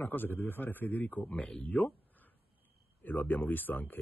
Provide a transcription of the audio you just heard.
Una cosa che deve fare Federico meglio, e lo abbiamo visto anche